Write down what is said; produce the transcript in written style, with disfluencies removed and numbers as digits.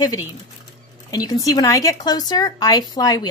Pivoting. And you can see when I get closer, I flywheel.